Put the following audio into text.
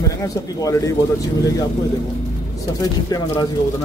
मिलेंगे, सबकी क्वालिटी बहुत अच्छी मिलेगी आपको। ये देखो सफ़ेद चिट्टे मद्रासी कबूतर।